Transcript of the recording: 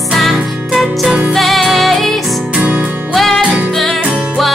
I touch your face, well it burn.